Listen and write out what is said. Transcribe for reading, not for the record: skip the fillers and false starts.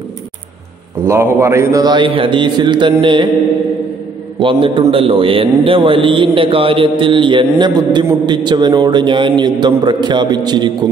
അള്ളാഹു പറയുന്നതായി ഹദീസിൽ തന്നെ വന്നിട്ടുണ്ടല്ലോ, എന്റെ വലിയിന്റെ കാര്യത്തിൽ എന്നെ ബുദ്ധിമുട്ടിച്ചവനോട് ഞാൻ യുദ്ധം പ്രഖ്യാപിച്ചിരിക്കുന്നു.